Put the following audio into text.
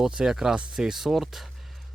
Оце якраз цей сорт.